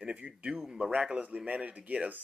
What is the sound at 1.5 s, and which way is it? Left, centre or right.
Speech, right.